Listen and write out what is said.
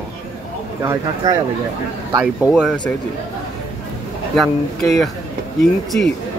又係客家人嚟嘅，大寶啊寫住，印記啊，影子。